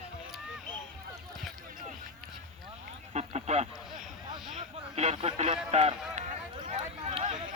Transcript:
Siddika clear করে দিলেন তার।